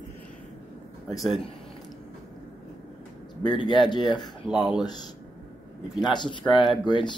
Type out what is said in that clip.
Like I said, it's Bearded Guy Jeff, Lawless. If you're not subscribed, go ahead and